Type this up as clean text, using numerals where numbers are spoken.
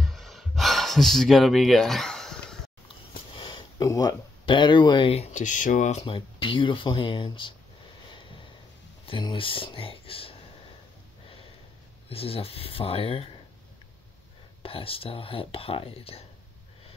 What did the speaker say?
This is gonna be good. And what better way to show off my beautiful hands than with snakes? This is a fire pastel het pied.